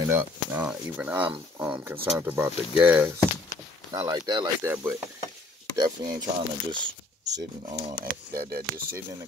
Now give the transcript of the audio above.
Up. Even I'm concerned about the gas. Not like that, but definitely ain't trying to just sitting on that just sitting in the